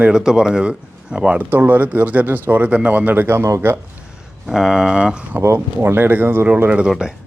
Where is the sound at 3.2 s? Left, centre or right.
Right.